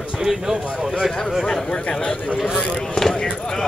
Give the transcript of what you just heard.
You didn't know about it. Kind of work I like.